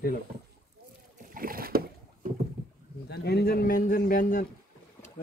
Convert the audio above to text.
व्यंजन व्यंजन व्यंजन।